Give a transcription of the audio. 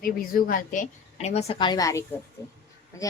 भिजू घालते आणि मग सकाळी बारीक करते. म्हणजे.